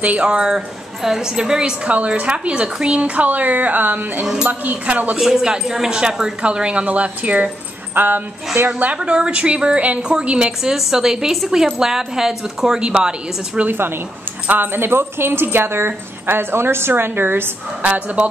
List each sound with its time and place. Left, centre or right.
0.2 s a woman's voice: centre
3.3 s speech: right
5.2 s a woman's voice: centre; by 7.4 s right
7.9 s speech: right
8.6 s a woman's voice: right
8.9 s a woman's voice: right
12.8 s a woman's voice: centre
13.7 s a woman's voice: right
16.9 s a woman's voice: right
17.8 s a woman's voice: right